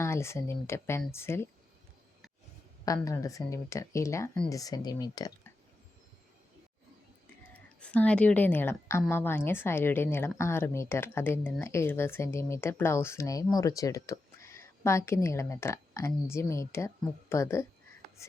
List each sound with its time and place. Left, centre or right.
0.0 s a woman's voice: centre
2.8 s a woman's voice: centre
7.5 s a woman's voice: centre